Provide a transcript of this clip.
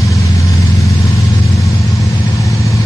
(no speech)